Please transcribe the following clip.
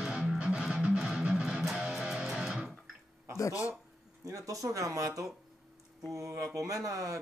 Αυτό είναι τόσο γαμάτο που από μένα.